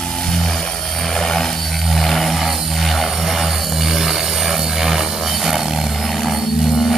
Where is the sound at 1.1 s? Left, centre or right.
Centre.